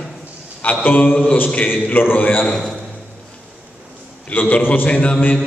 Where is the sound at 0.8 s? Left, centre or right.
Left.